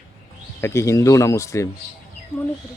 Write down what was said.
কি হিন্দু না মুসলিম? মণিপুরি।